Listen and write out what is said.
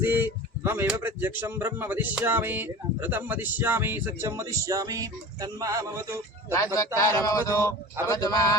త్వమేవ ప్రత్యక్షం బ్రహ్మ వదిష్యామి, ఋతం వదిష్యామి, సత్యం వదిష్యామి, తన్మామవతు తద్వక్తారమవతు అవతు.